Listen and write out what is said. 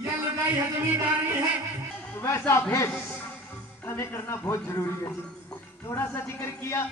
या लुगाई है जमींदारनी है, वैसा भेष हमें करना बहुत जरूरी है जी। थोड़ा सा जिक्र किया।